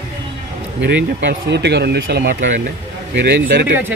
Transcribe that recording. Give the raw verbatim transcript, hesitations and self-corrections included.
మీరేం చెప్పారు? సూటిగా రెండు నిమిషాలు మాట్లాడండి. మీరేం డైరెక్ట్.